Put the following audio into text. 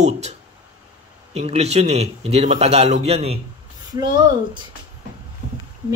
English yun eh. Hindi naman Tagalog yan eh. Float.